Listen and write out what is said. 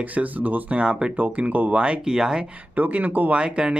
दोस्तों यहाँ पे टोकन को बाय किया है। टोकन को बाय करने।